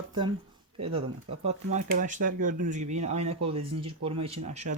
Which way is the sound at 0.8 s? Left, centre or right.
Centre.